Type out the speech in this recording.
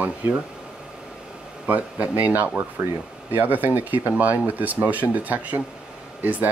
On here, but that may not work for you. The other thing to keep in mind with this motion detection is that